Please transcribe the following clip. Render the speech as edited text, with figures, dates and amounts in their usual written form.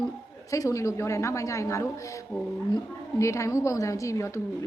စိတ်ဆိုးနေလို့ပြောတယ်နောက်ပိုင်းကျရင်ငါတို့ဟိုနေထိုင်မှုပုံစံကြည့်ပြီးတော့ သူ